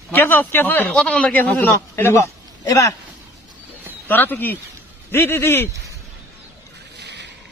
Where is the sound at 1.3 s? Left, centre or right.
Left.